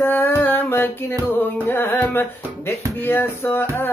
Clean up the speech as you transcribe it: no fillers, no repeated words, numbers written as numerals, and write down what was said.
Samakin runyam, dek biaso.